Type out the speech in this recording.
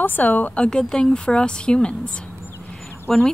Also, a good thing for us humans. When we